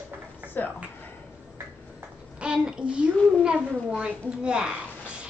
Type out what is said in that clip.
So. And you never want that.